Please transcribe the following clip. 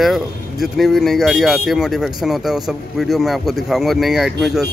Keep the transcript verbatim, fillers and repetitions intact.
जितनी भी नई गाड़ियाँ आती है, मॉडिफिकेशन होता है, वो सब वीडियो मैं आपको दिखाऊंगा। नई आइटमें जो।